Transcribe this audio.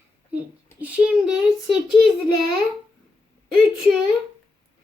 Şimdi 8 ile 3'ü.